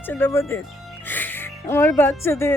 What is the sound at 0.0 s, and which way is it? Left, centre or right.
Speech, centre.